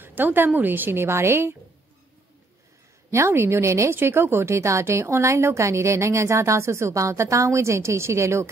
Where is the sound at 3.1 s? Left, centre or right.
Right.